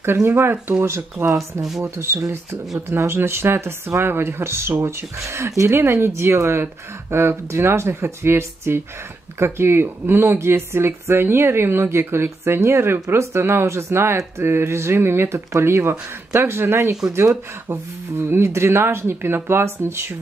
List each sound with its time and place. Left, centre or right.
0.0 s speech: right
1.6 s speech: centre
2.0 s speech: right